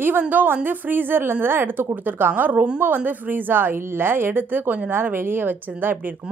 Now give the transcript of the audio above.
Even though வந்து ஃப்ரீசர்லேருந்து தான் எடுத்து கொடுத்துருக்காங்க. ரொம்ப வந்து ஃப்ரீஸாக இல்லை, எடுத்து கொஞ்ச நேரம் வெளியே வச்சுருந்தா எப்படி இருக்குமோ.